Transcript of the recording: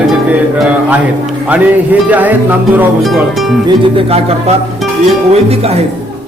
जे ते आहेत. आणि हे जे आहेत नामदेवराव भुजबळ, हे जे ते काय करतात, एक वैदिक आहेत.